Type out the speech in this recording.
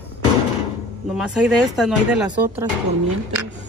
Nomás hay de estas, no hay de las otras por mientras.